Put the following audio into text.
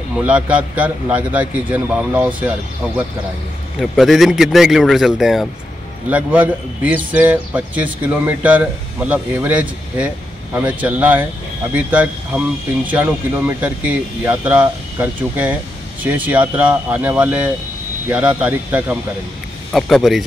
मुलाकात कर नागदा की जन भावनाओं से अवगत कराएंगे। प्रतिदिन कितने किलोमीटर चलते हैं आप? लगभग 20 से 25 किलोमीटर मतलब एवरेज है, हमें चलना है। अभी तक हम 95 किलोमीटर की यात्रा कर चुके हैं। शेष यात्रा आने वाले 11 तारीख तक हम करेंगे। आपका परिचय?